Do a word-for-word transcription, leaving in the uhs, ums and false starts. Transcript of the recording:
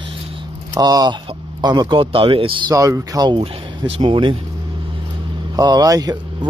Ah, oh, my God though, it is so cold this morning. All right.